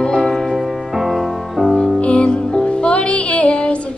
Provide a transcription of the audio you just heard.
In 40 years.